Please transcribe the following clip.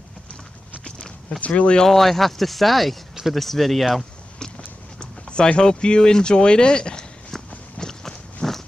That's really all I have to say for this video. So I hope you enjoyed it.